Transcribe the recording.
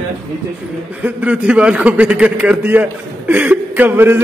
ध्रुतिमान को बेघर कर दिया कमरे से।